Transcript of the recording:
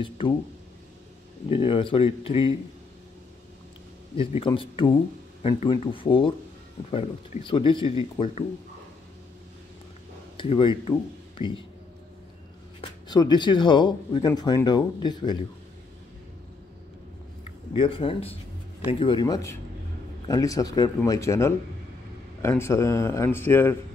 Is 2, sorry, 3, this becomes 2, and 2 into 4 and 5 log 3. So this is equal to 3 by 2 p. So this is how we can find out this value. Dear friends, thank you very much. Kindly subscribe to my channel and share.